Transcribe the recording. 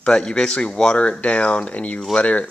But you basically water it down and you let it